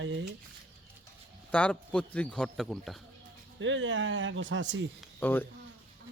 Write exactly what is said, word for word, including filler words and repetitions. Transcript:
তার পৈতৃক ঘরটা কোনটা? এই যে। ও।